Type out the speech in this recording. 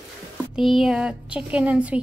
The chicken and sweet